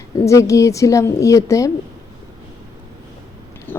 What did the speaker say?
যে গিয়েছিলাম ইয়েতে।